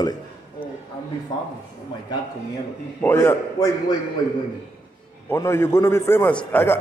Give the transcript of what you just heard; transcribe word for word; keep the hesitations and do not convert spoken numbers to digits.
Oh, I'm be famous. Oh my God, con hielo. Oh, yeah. Wait, wait, wait, wait. Oh no, you're gonna be famous. I got.